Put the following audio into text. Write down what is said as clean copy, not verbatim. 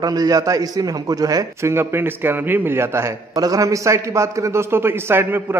मिल जाता है। इसी में हमको जो है फिंगरप्रिंट स्कैनर भी मिल जाता है। और अगर हम इस साइड की बात करें दोस्तों तो इस साइड में पूरा